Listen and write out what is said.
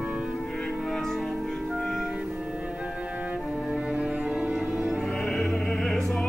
Les mains sont petites.